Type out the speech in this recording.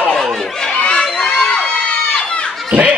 Can't.